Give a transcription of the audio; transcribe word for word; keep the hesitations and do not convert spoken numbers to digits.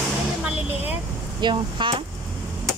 Yung maliliit. Yung, ha?